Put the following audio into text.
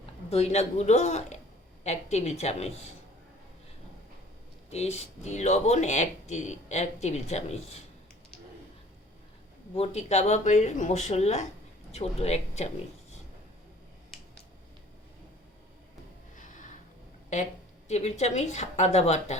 ধইনা গুঁড়ো 1 টেবিল চামচ, টেস্টি লবণ 1 টেবিল চামচ, বটি কাবাবের মশলা ছোট 1 চামচ, 1 টেবিল চামচ আদা বাটা।